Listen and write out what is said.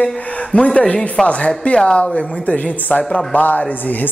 Muita gente faz happy hour, muita gente sai para bares e